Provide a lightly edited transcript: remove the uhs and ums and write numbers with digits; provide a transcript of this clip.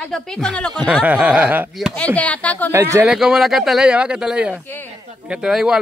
Al Pico no lo conozco. El de Ataco no. El chele como la Cataleya, va Cataleya. Que te da igual.